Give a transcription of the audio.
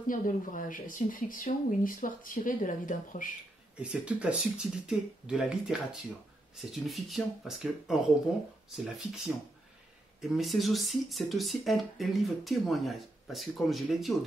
De l'ouvrage? Est-ce une fiction ou une histoire tirée de la vie d'un proche? Et c'est toute la subtilité de la littérature. C'est une fiction, parce qu'un roman, c'est la fiction. Mais c'est aussi un livre témoignage. Parce que comme je l'ai dit au